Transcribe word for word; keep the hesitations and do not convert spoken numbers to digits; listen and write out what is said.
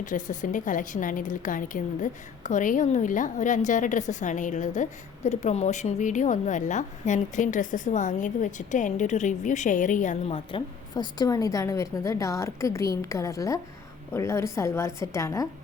ഡ്രസ്സസിന്റെ കളക്ഷനാണ് ഇതിൽ കാണിക്കുന്നത്. കുറേ ഒന്നുമില്ല, ഒരു അഞ്ചാറ് ഡ്രസ്സസ്സാണ് ഉള്ളത്. ഇതൊരു പ്രൊമോഷൻ വീഡിയോ ഒന്നുമല്ല. ഞാൻ ഇത്രയും ഡ്രസ്സസ് വാങ്ങിയത് വെച്ചിട്ട് എന്റെ ഒരു റിവ്യൂ ഷെയർ ചെയ്യാമെന്ന് മാത്രം. ഫസ്റ്റ് വൺ ഇതാണ് വരുന്നത്. ഡാർക്ക് ഗ്രീൻ കളറിൽ ഉള്ള ഒരു സൽവാർ സെറ്റാണ്.